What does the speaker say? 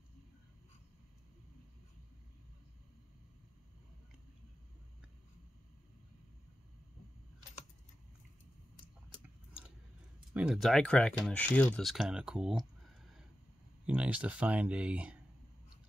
I mean, the die crack in the shield is kind of cool. Be nice to find a